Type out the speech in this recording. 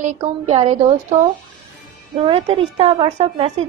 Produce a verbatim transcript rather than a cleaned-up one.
अलैकुम प्यारे दोस्तों, ज़रूरत रिश्ता व्हाट्सएप मैसेज।